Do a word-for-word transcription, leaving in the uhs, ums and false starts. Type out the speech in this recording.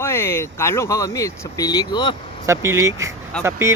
ยการลงเขาก็มีสปีริกอยู่ สปีริก ครับ สปี